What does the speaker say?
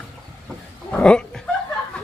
Oh.